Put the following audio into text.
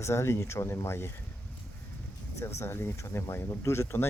Взагалі нічого немає. Це взагалі нічого немає. Ну, дуже тоненько.